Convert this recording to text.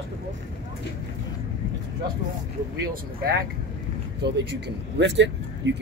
It's adjustable with wheels in the back so that you can lift it. You